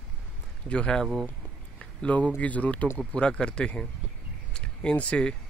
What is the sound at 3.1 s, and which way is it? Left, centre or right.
Speech, centre.